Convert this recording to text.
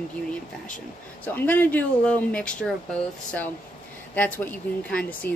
Beauty and fashion. So I'm going to do a little mixture of both, so that's what you can kind of see.